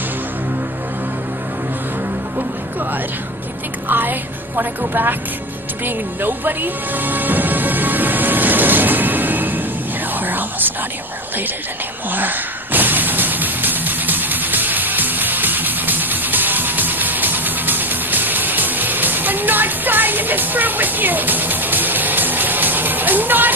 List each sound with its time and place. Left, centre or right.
3.9 s speech: right
5.9 s music: right
10.2 s whispering: right
12.1 s music: right